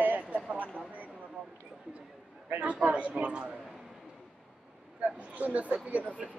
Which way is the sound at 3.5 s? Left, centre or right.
Centre.